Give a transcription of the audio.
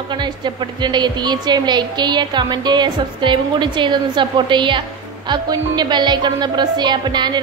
നോക്കണം. ഇഷ്ടപ്പെട്ടിട്ടുണ്ടെങ്കിൽ തീർച്ചയായും ലൈക്ക് ചെയ്യുക, കമൻറ്റ് ചെയ്യുക, സബ്സ്ക്രൈബും കൂടി ചെയ്തൊന്ന് സപ്പോർട്ട് ചെയ്യുക. ആ കുഞ്ഞ് ബെല്ലൈക്കൺ ഒന്ന് പ്രസ് ചെയ്യുക. അപ്പോൾ ഞാൻ.